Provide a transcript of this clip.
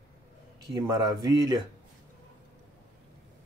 Que maravilha!